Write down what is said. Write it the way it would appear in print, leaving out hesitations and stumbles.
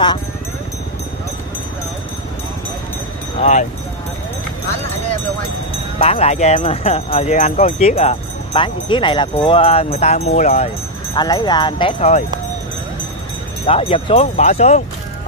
Rồi. Bán lại cho em được không anh? Bán lại cho em. Anh có một chiếc à. Bán chiếc này là của người ta mua rồi. Anh lấy ra anh test thôi. Đó, giật xuống, bỏ xuống.